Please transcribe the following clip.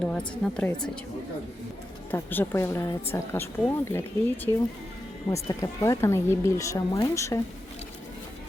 20 на 30. Так, вже появляється кашпо для квітів. Ось таке плетене, є більше, менше.